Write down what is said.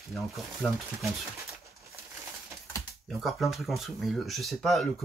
Il y a encore plein de trucs en dessous. Il y a encore plein de trucs en dessous, mais je sais pas, le